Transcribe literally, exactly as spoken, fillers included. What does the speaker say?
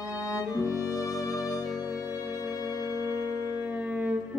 (no speech)